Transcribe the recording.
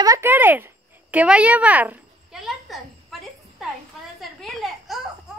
¿Qué va a querer? ¿Qué va a llevar? Ya la estoy, para eso estoy, para servirle.